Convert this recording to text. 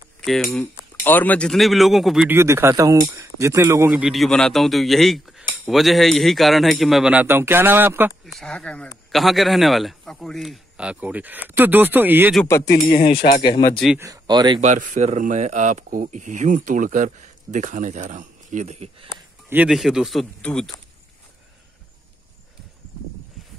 कि और मैं जितने भी लोगों को वीडियो दिखाता हूँ, जितने लोगों की वीडियो बनाता हूँ, तो यही वजह है, यही कारण है कि मैं बनाता हूँ। क्या नाम है आपका? इसहाक अहमद। कहाँ के रहने वाले? अकोड़ी। आकोड़ी। तो दोस्तों ये जो पत्ती लिए हैं इशाक अहमद जी, और एक बार फिर मैं आपको यूं तोड़कर दिखाने जा रहा हूँ। ये देखिए, ये देखिए दोस्तों दूध।